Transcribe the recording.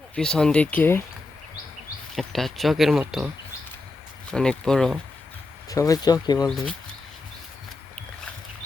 পিছন দিকে একটা চকের মতো, অনেক বড়, সবাই চকই বলে।